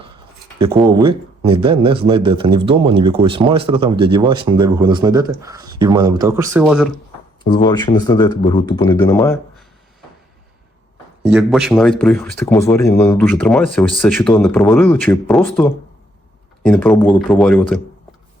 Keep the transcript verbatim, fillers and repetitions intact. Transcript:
Якого ви ніде не знайдете, ні вдома, ні в якогось майстра, там, в дяді Васі, ніде ви його не знайдете. І в мене ви також цей лазер зварюючий не знайдете, бо його тупо ніде немає. І як бачимо, навіть при ось такому зваренні воно не дуже тримається. Ось це чи то не проварили, чи просто і не пробували проварювати.